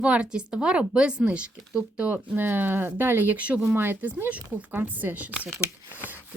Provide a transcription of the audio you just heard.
Вартість товару без знижки. Тобто, далі, якщо ви маєте знижку в кінці, щас я тут.